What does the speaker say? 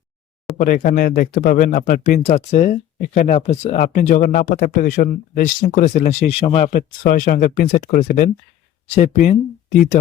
তারপরে এখানে দেখতে পাবেন আপনার পিন চাচ্ছে। এখানে আপনি যখন নাফাত অ্যাপ্লিকেশন রেজিস্ট্রেশন করেছিলেন সেই সময় আপনি 6 সংখ্যার পিন সেট করেছিলেন, সেই পিন দিতে।